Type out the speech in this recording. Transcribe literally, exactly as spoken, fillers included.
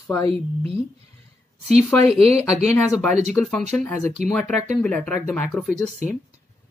five B. C five A again has a biological function as a chemoattractant, will attract the macrophages, same.